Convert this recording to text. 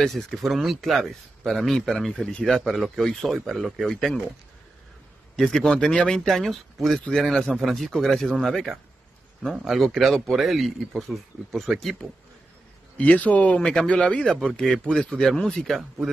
Veces que fueron muy claves para mí, para mi felicidad, para lo que hoy soy, para lo que hoy tengo. Y es que cuando tenía 20 años pude estudiar en la San Francisco gracias a una beca, ¿no? Algo creado por él y por su equipo. Y eso me cambió la vida porque pude estudiar música, pude